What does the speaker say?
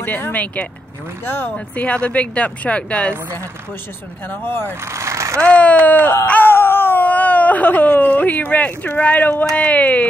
Didn't make it. Here we go. Let's see how the big dump truck does. Oh, we're going to have to push this one kind of hard. Oh! Oh! He wrecked right away.